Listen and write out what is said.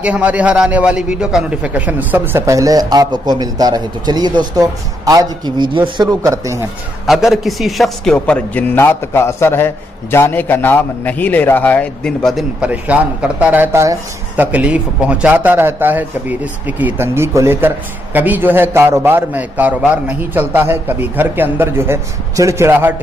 कि हमारी हर आने वाली वीडियो का नोटिफिकेशन सबसे पहले आपको मिलता रहे। तो चलिए दोस्तों, आज की वीडियो शुरू करते हैं। अगर किसी शख्स के ऊपर जिन्नात का असर है, जाने का नाम नहीं ले रहा है, दिन ब दिन परेशान करता रहता है, तकलीफ पहुंचाता रहता है, कभी रिस्क की तंगी को लेकर, कभी जो है कारोबार में कारोबार नहीं चलता है, कभी घर के अंदर जो है चिड़चिड़ाहट।